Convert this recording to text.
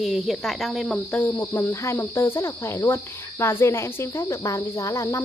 Thì hiện tại đang lên mầm tơ, một mầm hai mầm tơ rất là khỏe luôn. Và dê này em xin phép được bán với giá là 5.